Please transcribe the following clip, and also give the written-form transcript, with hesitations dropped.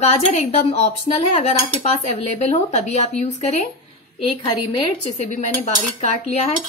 गाजर एकदम ऑप्शनल है, अगर आपके पास अवेलेबल हो तभी आप यूज करें। एक हरी मिर्च, इसे भी मैंने बारीक काट लिया है।